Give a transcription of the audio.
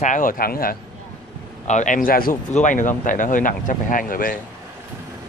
Xã của Thắng hả? Em ra giúp giúp anh được không? Tại nó hơi nặng, chắc phải hai người bê.